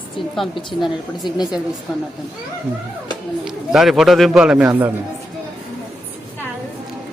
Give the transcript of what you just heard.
పంపించింది అన్నట్టు ఇప్పుడు సిగ్నేచర్ తీసుకున్న అతను. దాని ఫోటో దింపాలి మీ అందరినీ.